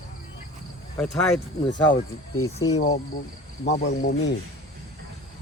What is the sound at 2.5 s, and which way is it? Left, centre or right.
Speech, centre.